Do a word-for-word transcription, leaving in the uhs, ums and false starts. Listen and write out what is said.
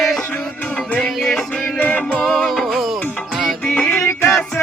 শুধু ভেঙেছিলে মন। বিধির কাছে।